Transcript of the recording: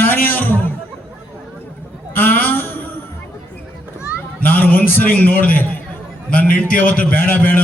ಯಾರು? ನಾನು ಒಂದ್ಸರಿ ಹಿಂಗ್ ನೋಡಿದೆ, ನನ್ನ ಹೆಂಡತಿ ಅವತ್ತು ಬೇಡ ಬೇಡ.